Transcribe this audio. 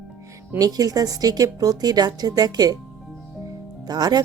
নিখিল তার স্ত্রীকে প্রতি রাত্রে দেখে তার।